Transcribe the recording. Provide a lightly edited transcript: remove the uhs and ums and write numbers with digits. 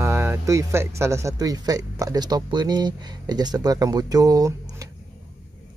Tu efek, salah satu efek tak ada stopper ni, adjustable akan bocor.